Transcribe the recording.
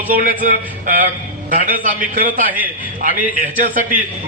पोहोचवण्याचं धाडस आम्ही करत आहे आणि ह्याच्यासाठी.